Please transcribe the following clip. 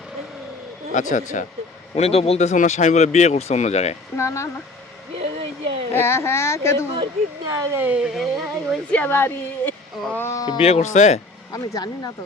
আচ্ছা আচ্ছা, উনি তো বলতেছে ওনার স্বামী বলে বিয়ে করছে অন্য জায়গায়। না না না, হ্যাঁ হ্যাঁ, কেদু। কি বিয়ে করছে? আমি জানি না তো।